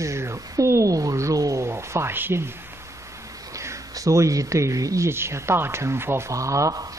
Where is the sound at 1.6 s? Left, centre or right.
Right.